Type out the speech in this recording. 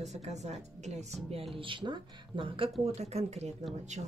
Заказать для себя лично на какого-то конкретного человека.